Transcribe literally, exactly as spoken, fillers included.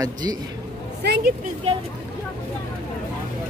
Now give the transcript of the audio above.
Haji. Sen git, biz geliriz.